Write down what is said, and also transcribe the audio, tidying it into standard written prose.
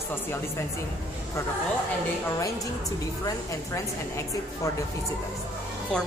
Social distancing protocol, and they arranging two different entrance and exit for the visitors. For